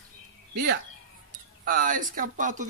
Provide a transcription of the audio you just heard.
Via! Ah, è scappato.